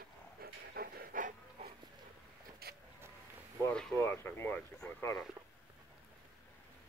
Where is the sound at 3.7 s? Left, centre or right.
Centre.